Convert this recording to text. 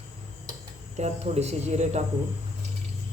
त्यात थोडेसे जिरे टाकू.